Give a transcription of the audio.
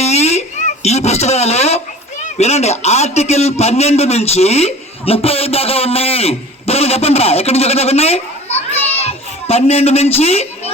ఈ పుస్తకంలో వినండి, ఆర్టికల్ 12 నుంచి 35 దాకా ఉన్నాయి. పిల్లలు చెప్పండి రా, ఎక్కడి నుంచి ఎక్కడి దాకా ఉన్నాయి? 12 నుంచి.